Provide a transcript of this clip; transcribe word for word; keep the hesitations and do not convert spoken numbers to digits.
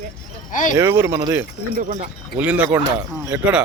ఏ ఊరు మనది? ఉల్లిందకొండ. ఎక్కడ?